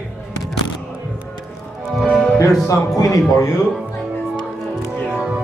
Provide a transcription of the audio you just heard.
Here's some Queenie for you.